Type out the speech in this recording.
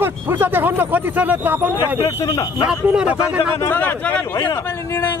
फुर्सद देखाउनु न, कति छ नापाउनु। एक मिनट सुन्नु न। नाप्नु न, जग्गा नाप्नु। तपाईँले निर्णय।